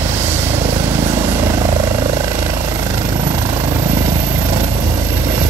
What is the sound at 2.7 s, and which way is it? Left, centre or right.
Vehicle, right.